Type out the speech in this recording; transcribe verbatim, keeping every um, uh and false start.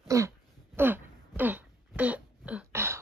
Uh, uh, uh, uh, uh.